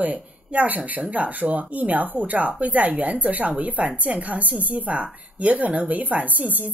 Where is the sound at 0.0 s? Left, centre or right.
Right.